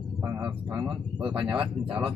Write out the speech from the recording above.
Pang panyawat insyaallah.